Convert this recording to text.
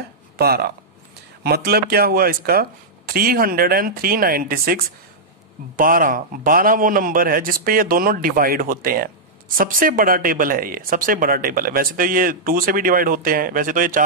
12। मतलब क्या हुआ इसका, 300 एंड 396, 12 वो नंबर है जिसपे ये दोनों डिवाइड होते हैं। सबसे बड़ा टेबल है ये, सबसे बड़ा टेबल है। वैसे तो ये 2 से भी डिवाइड होते हैं, वैसे तो ये 4।